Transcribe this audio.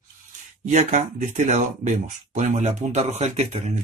Y acá, de este lado, vemos, ponemos la punta roja del tester en el